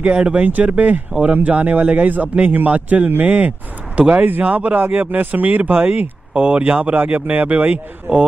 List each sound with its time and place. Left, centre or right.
0.0 s a man's voice: right
4.7 s speech: right
6.3 s a man's voice: right